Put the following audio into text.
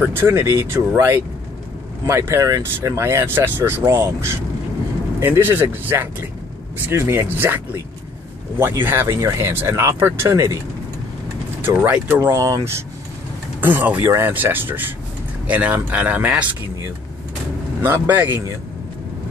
Opportunity to right my parents' and my ancestors' wrongs. And this is exactly, excuse me, exactly what you have in your hands. An opportunity to right the wrongs of your ancestors. And I'm asking you, not begging you,